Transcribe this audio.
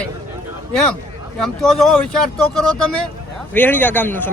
એમ એમ તો જો વિચાર તો કરો તમે. વેહળિયા ગામનો.